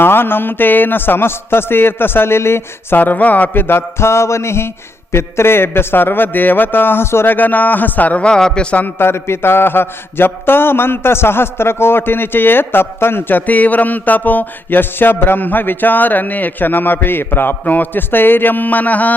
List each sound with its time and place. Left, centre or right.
0.0 s a man's voice: left
3.0 s a man's voice: left
7.3 s a man's voice: left
8.3 s a man's voice: centre
8.7 s a man's voice: left
9.0 s a man's voice: left